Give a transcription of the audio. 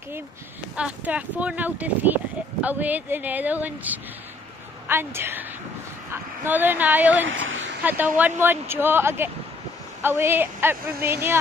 Game after a 4-0 defeat away at the Netherlands, and Northern Ireland had a 1-1 draw away at Romania.